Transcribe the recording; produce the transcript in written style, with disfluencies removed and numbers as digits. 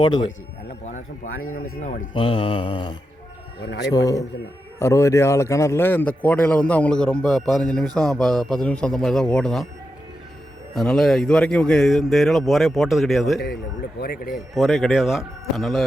ஓடுது. அதெல்லாம் போன வருஷம் 15 நிமிஷம் தான் ஓடிச்சு. ஆ ஆ, ஆ. ஒரு நாளைக்கு 15 நிமிஷம் தான். 60 அடி ஆழ கிணறுல இந்த கோடையில் வந்து அவங்களுக்கு ரொம்ப 15 நிமிஷம் 10 நிமிஷம் அந்த மாதிரி தான் ஓடுதான். அதனால் இது வரைக்கும் இவங்க இந்த ஏரியாவில் போரே போட்டது கிடையாது. இல்லை, உள்ள போரே கிடையாது. போரே கிடையாதான். அதனால்.